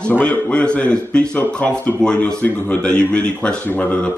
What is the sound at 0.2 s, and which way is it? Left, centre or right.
A man's voice, centre.